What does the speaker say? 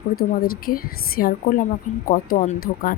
তোমাদেরকে শেয়ার করলাম এখন কত অন্ধকার।